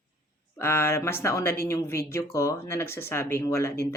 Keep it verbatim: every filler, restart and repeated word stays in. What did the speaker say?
Uh, mas nauna din yung video ko na nagsasabing wala din.